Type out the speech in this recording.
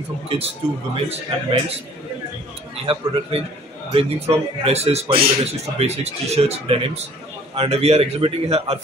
From kids to women's and men's. We have product range ranging from dresses, party dresses to basics, t-shirts, denims, and we are exhibiting here our